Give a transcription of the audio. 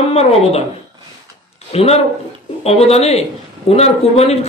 আম্মার অবদান, ওনার অবদানে, ওনার কুরবানির।